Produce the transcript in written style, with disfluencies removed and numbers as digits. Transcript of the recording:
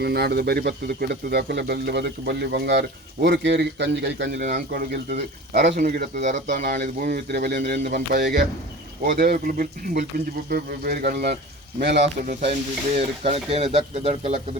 ನಾಡದ ಬರಿ ಬತ್ತದ ಕುಡತ್ತದ ಅಕುಲ ಬಲ್ಲಿ ಬದುಕು ಬಲ್ಲಿ ಬಂಗಾರ ಊರು ಕೇರಿ ಕಂಜಿ ಕೈ ಕಂಜಿಲಿನ ಅಂಕೋಡು ಗೆಲ್ತದೆ ಅರಸನು ಗಿಡತ್ತದ ಅರತ ನಾಳಿದ ಭೂಮಿ ವಿತ್ರೆ ಬಲಿ ಅಂದ್ರೆ ಎಂದು ಪನ್ಪಾಯಿಗೆ. ಓ ದೇವರ ಕುಲು ಬುಲ್ಪಿಂಜಿ ಬುಬ್ಬೆ ಬೇರೆ ಕಡಲ ಮೇಲಾಸುಡು ಸೈನ್ ದೇವರು ಕಣಕೇನ ದಕ್ಕ ದಡ್ಕ ಲಕ್ಕದ.